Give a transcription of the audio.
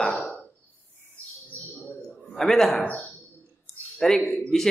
अभेदः। तर्हि।